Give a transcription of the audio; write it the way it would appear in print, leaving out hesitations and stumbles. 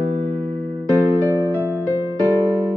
(no speech)